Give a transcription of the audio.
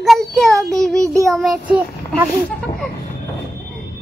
गलती हो गई वीडियो में से अभी।